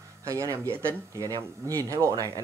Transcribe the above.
hay những anh em dễ tính thì anh em nhìn thấy bộ này anh.